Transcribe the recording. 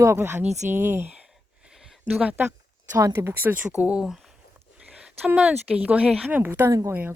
하고 다니지. 누가 딱 저한테 몫을 주고 1,000만 원 줄게 이거 해 하면 못 하는 거예요.